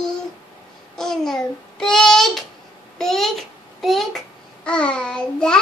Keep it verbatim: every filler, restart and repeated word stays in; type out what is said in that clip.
In a big, big, big, uh, that.